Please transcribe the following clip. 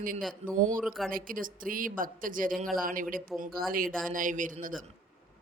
നിന്ന് നൂറുകണക്കിന് സ്ത്രീ ഭക്തജനങ്ങളാണ് ഇവിടെ പൊങ്കാലയിടാനായി വരുന്നത്.